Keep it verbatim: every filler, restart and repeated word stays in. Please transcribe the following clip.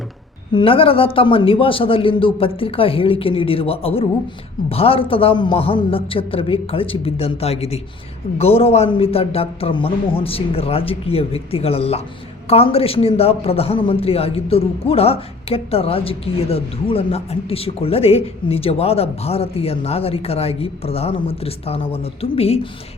ನಗರದ ತಮ್ಮ ನಿವಾಸದಲ್ಲಿಂದು ಪತ್ರಿಕಾ ಹೇಳಿಕೆ ನೀಡಿರುವ ಅವರು, ಭಾರತದ ಮಹಾನ್ ನಕ್ಷತ್ರವೇ ಕಳಚಿ ಬಿದ್ದಂತಾಗಿದೆ. ಗೌರವಾನ್ವಿತ ಡಾಕ್ಟರ್ ಮನಮೋಹನ್ ಸಿಂಗ್ ರಾಜಕೀಯ ವ್ಯಕ್ತಿಗಳಲ್ಲ. ಕಾಂಗ್ರೆಸ್ನಿಂದ ಪ್ರಧಾನಮಂತ್ರಿ ಆಗಿದ್ದರೂ ಕೂಡ ಕೆಟ್ಟ ರಾಜಕೀಯದ ಧೂಳನ್ನು ಅಂಟಿಸಿಕೊಳ್ಳದೆ ನಿಜವಾದ ಭಾರತೀಯ ನಾಗರಿಕರಾಗಿ ಪ್ರಧಾನಮಂತ್ರಿ ಸ್ಥಾನವನ್ನು ತುಂಬಿ.